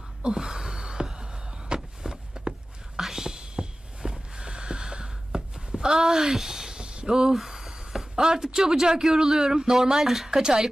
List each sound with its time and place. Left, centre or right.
0.2 s gasp: centre
1.7 s a sound: right
8.1 s speech: centre